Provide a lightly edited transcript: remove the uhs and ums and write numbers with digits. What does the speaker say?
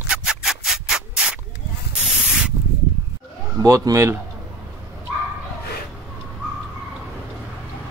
Both male.